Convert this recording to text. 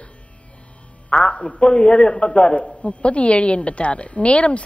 30/7/86. 30/7/86. நேரம்?